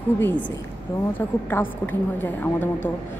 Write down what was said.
খুবই ইজি এবং ওটা খুব টাফ কঠিন হয়ে যায় আমাদের মতো।